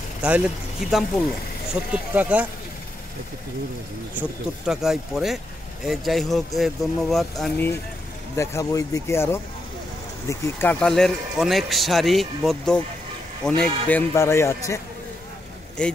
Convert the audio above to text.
তাহলে কি দাম পড়লো? 70 টাকা, 70 টাকায় পড়ে। যাই হোক, ধন্যবাদ। আমি দেখাবো এইদিকে আরো দেখি কাঁঠালের অনেক সারিবদ্ধ, অনেক বেন দাঁড়াই আছে। এই।